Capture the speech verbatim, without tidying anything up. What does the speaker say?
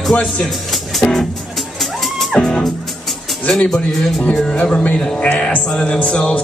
Question. Has anybody in here ever made an ass out of themselves?